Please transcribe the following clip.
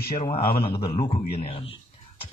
Husiar ong·a, angaba nang·gita law-ko uia ine agana.